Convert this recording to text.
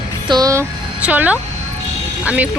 তো চলো আমি একটু।